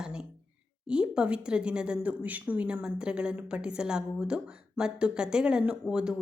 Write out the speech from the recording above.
ಈ ಪವಿತ್ರ ದಿನದಂದು ವಿಷ್ಣುವಿನ ಮಂತ್ರಗಳನ್ನು ಪಠಿಸಲಾಗುವುದು ಮತ್ತು ಕಥೆಗಳನ್ನು ಓದುವುದು.